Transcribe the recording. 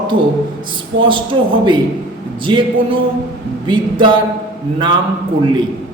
অর্থ স্পষ্ট হবে যে কোনো বিদ্যার নাম করলে।